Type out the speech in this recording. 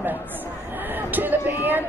To the band.